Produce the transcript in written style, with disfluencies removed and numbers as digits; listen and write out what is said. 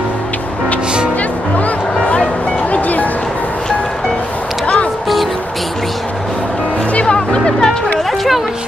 Just don't like we just don't. Being a baby. See, Mom, look at that trail. That trail went